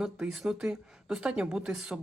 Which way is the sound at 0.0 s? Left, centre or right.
Centre.